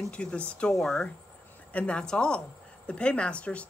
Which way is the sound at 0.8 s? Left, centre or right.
Centre.